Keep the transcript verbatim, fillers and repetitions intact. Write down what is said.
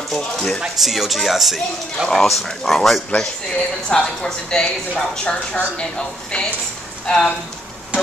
Yeah. C O G I C. Awesome. All right, bless. Said the topic for today is about church hurt and offense. Um,